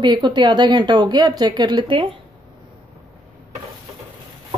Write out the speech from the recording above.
Bake होते आधा घंटा हो गया, अब चेक कर लेते हैं।